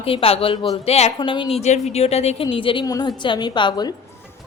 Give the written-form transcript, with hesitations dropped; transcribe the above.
পাগল বলতে। এখন আমি নিজের ভিডিওটা দেখে নিজেরই মনে হচ্ছে আমি পাগল।